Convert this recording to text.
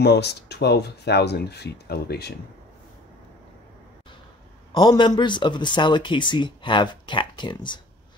Almost 12,000 feet elevation. All members of the Salicaceae have catkins.